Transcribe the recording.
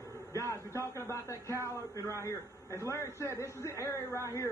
Guys, we're talking about that cowl opening right here. As Larry said, this is the area right here.